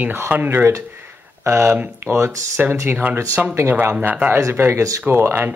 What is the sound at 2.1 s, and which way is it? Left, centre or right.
Speech, right.